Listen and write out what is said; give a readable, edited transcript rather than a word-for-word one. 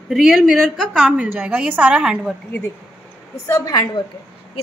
Real mirror का काम मिल जाएगा। ये सारा हैंडवर्क है, ये देखिए, ये सब हैंडवर्क है। ये।